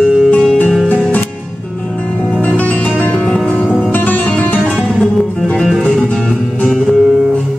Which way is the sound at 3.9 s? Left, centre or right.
Left.